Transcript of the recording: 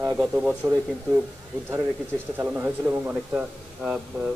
গত বছরে কিন্তু উদ্ধারের একটি চেষ্টা চালানো হয়েছিল এবং অনেকটা।